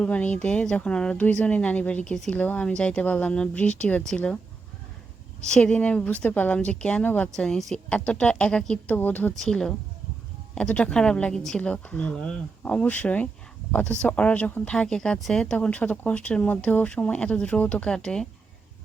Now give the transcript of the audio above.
কুরবানি ঈদে যখন ওরা দুইজনে নানি বাড়ি গেছিল, আমি যাইতে পারলাম না, বৃষ্টি হচ্ছিল। সেদিন আমি বুঝতে পারলাম যে কেন বাচ্চা নিয়েছি, এতটা একাকিত্ব বোধ হচ্ছিল, এতটা খারাপ লাগছিল। অবশ্যই, অথচ ওরা যখন থাকে কাছে তখন শত কষ্টের মধ্যেও সময় এত দ্রুত কাটে।